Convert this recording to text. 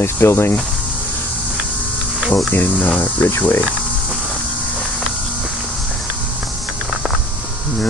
Nice building out in Ridgway.